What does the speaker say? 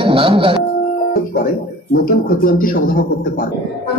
নাম করে নতুন খতিয়ানটি সংগ্রহ করতে পারবেন।